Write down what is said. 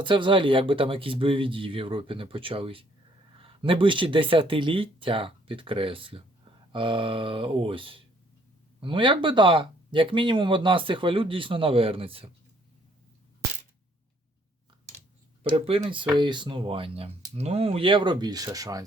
Це взагалі, якби там якісь бойові дії в Європі не почались. Найближчі десятиліття, підкреслю. Ось. Ну, якби да. Як мінімум, одна з цих валют дійсно навернеться. Припинить своє існування. Ну, євро більше шансів.